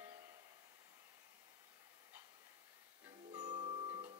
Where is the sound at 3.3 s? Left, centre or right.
Centre.